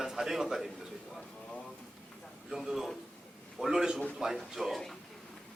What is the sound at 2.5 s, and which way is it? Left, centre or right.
A man's voice, centre.